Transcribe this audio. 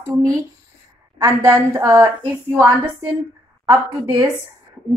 To me, and then if you understand up to this,